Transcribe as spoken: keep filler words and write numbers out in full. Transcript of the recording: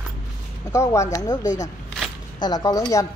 Nó có quan giãn nước đi nè. Đây là con lớn danh.